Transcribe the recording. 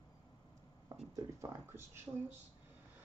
135, Chris Chelios.